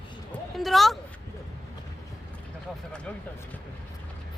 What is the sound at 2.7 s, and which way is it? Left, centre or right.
Speech, centre.